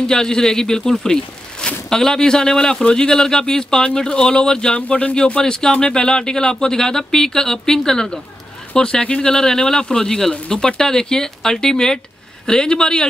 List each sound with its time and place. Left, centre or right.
0.0 s speech: centre
1.0 s a sound: centre
1.9 s speech: centre
5.1 s speech: centre